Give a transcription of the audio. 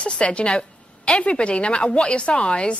Said, you know, everybody, no matter what your size,